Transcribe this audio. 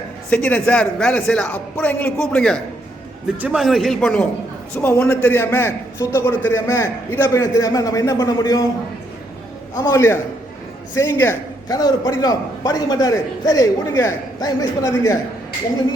செஞ்சிட்டேன் sir, வேலை செய்யல, அப்புறம் எங்களுக்கு கூப்பிடுங்க, நிச்சயமாக எங்களை ஹீல் பண்ணுவோம். சும்மா ஒன்றும் தெரியாமல், சுத்த கூட தெரியாமல், இடா பையனை தெரியாமல் நம்ம என்ன பண்ண முடியும்? ஆமாம் இல்லையா? செய்யுங்க. கணவர் படிக்கணும், படிக்க மாட்டார், சரி விடுங்க, டைம் வேஸ்ட் பண்ணாதீங்க. உங்களுக்கு.